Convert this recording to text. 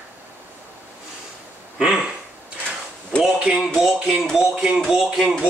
Walking, walking, walking, walking,